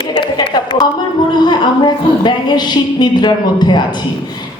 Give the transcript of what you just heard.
আমার মনে হয় আমরা এখন ব্যাঙের শীত নিদ্রার মধ্যে আছি।